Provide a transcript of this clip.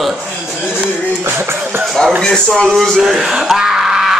You beat me. I would be a sore loser.